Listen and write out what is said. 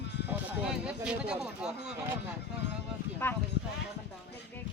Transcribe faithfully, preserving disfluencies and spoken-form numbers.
เขาบ่น FC เขาจะบ่นว่าพูดเขาบ่นหลายช่องแล้วว่าเสียงเข้าไปในช่องเขามันดัง เด็ก